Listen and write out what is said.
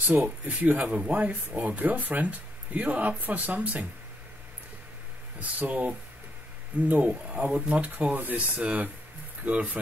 So if you have a wife or a girlfriend, you're up for something. So no, I would not call this girlfriend.